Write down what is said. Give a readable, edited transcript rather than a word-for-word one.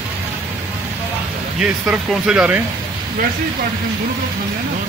ये इस तरफ कौन से जा रहे हैं? वैसे ही पार्टीशन दोनों तरफ खाने हैं ना।